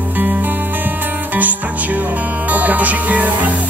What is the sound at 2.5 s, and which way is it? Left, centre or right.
Speech, right.